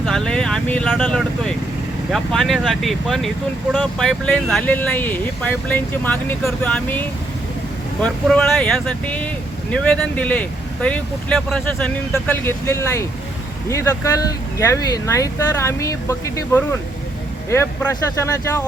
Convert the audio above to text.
झालंय, आम्ही लढा लढतोय या पाण्यासाठी, पण इथून पुढं पाईपलाईन झालेली नाही. ही पाईपलाईनची मागणी करतोय आम्ही. भरपूर वेळा ह्यासाठी निवेदन दिले तरी कुठल्या प्रशासनाने दखल घेतलेली नाही. ही दखल घ्यावी, नाहीतर आम्ही बकेटी भरून हे प्रशासनाच्या.